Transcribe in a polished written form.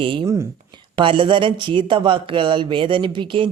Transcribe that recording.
പലതരം ചീത്ത വാക്കുകളാൽ വേദനിപ്പിക്കുകയും.